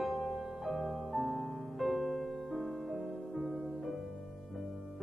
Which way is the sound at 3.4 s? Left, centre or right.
Centre.